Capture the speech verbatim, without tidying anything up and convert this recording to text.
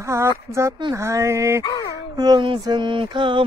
Hát rất hay, hương rừng thơm.